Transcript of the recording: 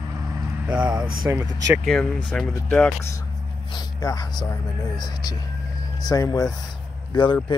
Same with the chickens, same with the ducks. Yeah, sorry, my nose is itchy. Same with the other pig.